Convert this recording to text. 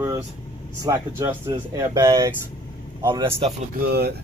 Slack adjusters, airbags, all of that stuff look good.